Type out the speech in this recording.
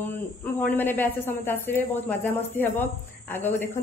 ମୋ ଭଉଣୀମାନେ ଏବେ ଆସିବେ, ସମସ୍ତେ ଆସିବେ, ବହୁତ ମଜାମସ୍ତି ହେବ। ଆଗକୁ ଦେଖନ୍ତୁ।